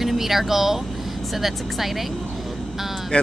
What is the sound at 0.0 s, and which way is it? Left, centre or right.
Speech, centre.